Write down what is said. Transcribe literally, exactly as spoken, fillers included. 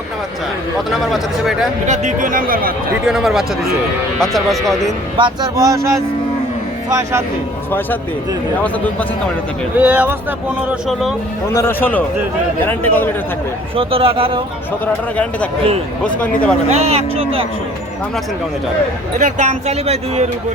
বাচ্চা কত নাম্বার বাচ্চা দিছে ভাই এটা? এটা দ্বিতীয় নাম্বার বাচ্চা। দ্বিতীয় নাম্বার বাচ্চা দিছে। বাচ্চার বয়স কতদিন? বাচ্চার বয়স আজ ছয় সাত দিন। ছয় সাত দিন। এই অবস্থা দুধ পাচ্ছেন কেমন এটা থেকে? এই অবস্থায় পনেরো ষোলো। পনেরো ষোলো। গ্যারান্টি কত লিটার থাকবে? সতেরো আঠারো। সতেরো আঠারো গ্যারান্টি থাকবে। বুঝ করে নিতে পারবেন? হ্যাঁ, একশো তো একশো। দাম রাখছেন কেমন এটা? এটার দাম চালি ভাই দুইয়ের উপর।